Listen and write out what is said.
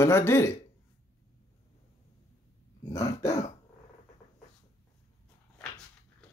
And I did it. Knocked out.